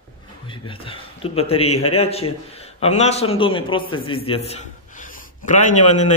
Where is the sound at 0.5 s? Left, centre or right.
Left.